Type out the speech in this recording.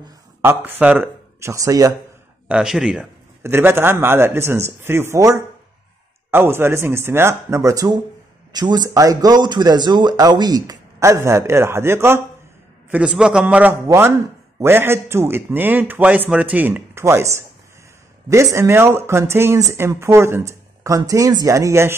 أكثر شخصية شريرة. تدريبات عامة على lessons 3 و 4. أول سؤال listening استماع. Number 2، choose. I go to the zoo a week. أذهب إلى الحديقة في الأسبوع كم مرة؟ 1 واحد، 2 اثنين، twice مرتين، twice. This email contains important. Contains يعني.